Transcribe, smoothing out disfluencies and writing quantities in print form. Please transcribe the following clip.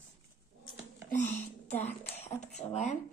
Так, открываем.